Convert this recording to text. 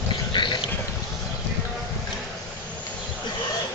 (no speech)